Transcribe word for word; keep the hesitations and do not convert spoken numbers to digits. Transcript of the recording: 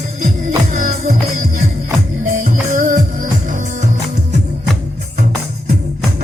രാവുകൾ ഞാൻ കണ്ടല്ലോ.